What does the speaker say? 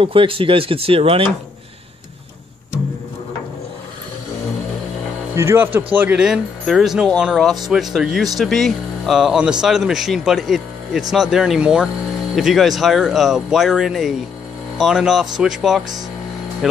Real quick so you guys could see it running. You do have to plug it in. There is no on or off switch. There used to be on the side of the machine, but it's not there anymore. If you guys wire in a on and off switch box,